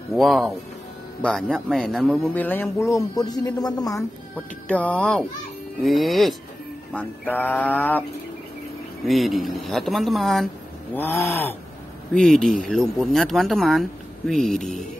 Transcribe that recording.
Wow, banyak mainan mobil-mobilan yang berlumpur di sini teman-teman. Wadidaw. Wis, mantap. Widih, lihat teman-teman. Wow. Widih, lumpurnya teman-teman. Widih.